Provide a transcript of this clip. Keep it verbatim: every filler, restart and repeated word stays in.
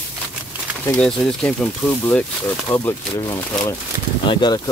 Okay guys, so I just came from Publix, or Publix, whatever you want to call it, and I got a couple.